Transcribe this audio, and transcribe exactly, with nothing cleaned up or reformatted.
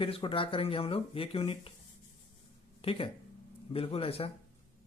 फिर इसको ड्रा करेंगे हम लोग एक यूनिट, ठीक है, बिल्कुल ऐसा।